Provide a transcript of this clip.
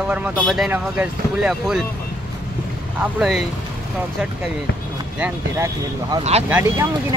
સવારમાં તો બધાના મગજ ફૂલે ફૂલ. આપણો થોડોક છટકાવી ધ્યાનથી રાખવી એટલું સારું. ગાડી ક્યાં મૂકીને?